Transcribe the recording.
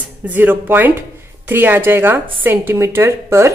0.3 आ जाएगा सेंटीमीटर पर।